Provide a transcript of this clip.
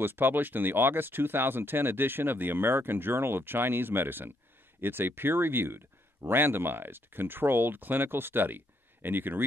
Was published in the August 2010 edition of the American Journal of Chinese Medicine. It's a peer-reviewed, randomized, controlled clinical study, and you can read